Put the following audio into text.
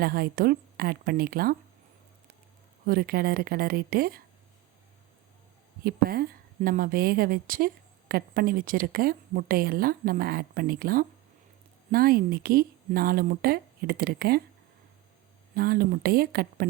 மிளகாய்த்தூள் ஆட் பண்ணிக்கலாம். ஒரு கிளறு கிளறிட்டு இப்போ நம்ம வேக வச்சு கட் பண்ணி வச்சுருக்க முட்டையெல்லாம் நம்ம ஆட் பண்ணிக்கலாம். நான் இன்றைக்கி 4 முட்டை எடுத்திருக்கேன். 4 முட்டையை கட் பண்ணி.